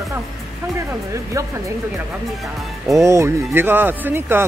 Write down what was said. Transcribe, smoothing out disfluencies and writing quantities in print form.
상대방을 위협하는 행동이라고 합니다. 오, 얘가 쓰니까.